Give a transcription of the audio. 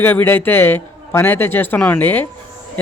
వీడైతే పని అయితే చేస్తున్నామండి.